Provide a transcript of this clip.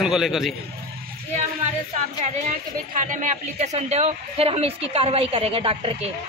को लेकर जी। ये हमारे साहब कह रहे हैं कि भाई थाने में एप्लीकेशन दो, फिर हम इसकी कार्रवाई करेंगे डॉक्टर के।